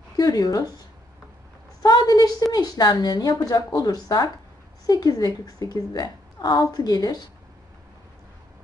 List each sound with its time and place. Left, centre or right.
0.2 s a woman's voice: left
1.8 s a sound: left
2.5 s a woman's voice: left